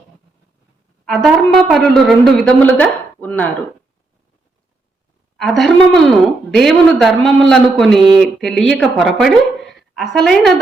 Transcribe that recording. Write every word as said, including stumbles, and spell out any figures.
అధర్మపరులు రెండు విధములుగా ఉన్నారు. అధర్మములను దేవుని ధర్మములనుకొని తెలియక పొరపడి అసలైన.